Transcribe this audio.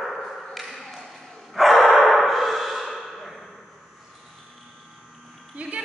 You can.